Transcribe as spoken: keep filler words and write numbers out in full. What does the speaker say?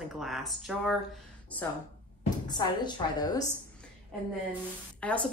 A glass jar. So excited to try those. And then I also